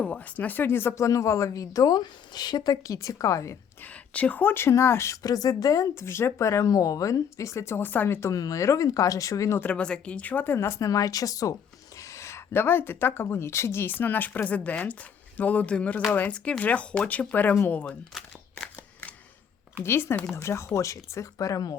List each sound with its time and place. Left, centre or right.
0.0 s speech: left
0.9 s speech: left
3.8 s speech: left
4.7 s speech: left
5.2 s speech: left
5.9 s speech: left
8.3 s speech: left
9.7 s speech: centre
10.8 s speech: left
11.9 s speech: left
13.9 s speech: left
19.8 s speech: left